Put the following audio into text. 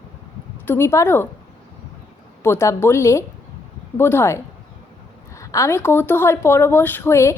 তুমি পারো? প্রতাপ বললে, বোধ হয়। আমি কৌতূহল পরবশ হয়ে।